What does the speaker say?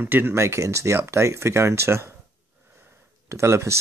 Didn't make it into the update. If we go into developer